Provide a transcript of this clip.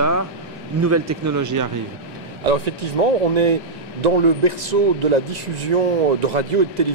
Une nouvelle technologie arrive. Alors effectivement, on est dans le berceau de la diffusion de radio et de télévision.